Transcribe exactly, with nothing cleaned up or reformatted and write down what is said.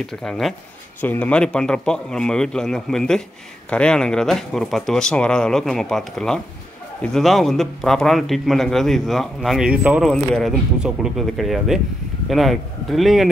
இருக்காங்க. ஸோ இந்த மாதிரி பண்ணுறப்போ நம்ம வீட்டில் வந்து வந்து கரையானுங்கிறத ஒரு பத்து வருஷம் வராத அளவுக்கு நம்ம பார்த்துக்கலாம். இதுதான் வந்து ப்ராப்பரான ட்ரீட்மெண்ட்டுங்கிறது இதுதான். நாங்கள் இது தவிர வந்து வேறு எதுவும் புதுசாக கொடுக்குறது கிடையாது. ஏன்னா ட்ரில்லிங்.